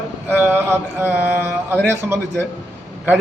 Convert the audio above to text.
അതിനെ സംബന്ധിച്ച്.